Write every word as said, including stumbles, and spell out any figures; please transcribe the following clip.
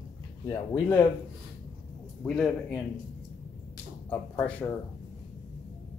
Yeah, we live, we live in a pressure.